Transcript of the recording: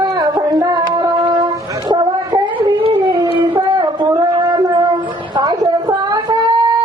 भंडारा सवाखंडीच पुरण असे.